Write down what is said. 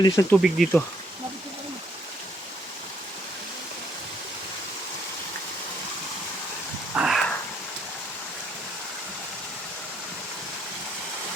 Linis ng tubig dito.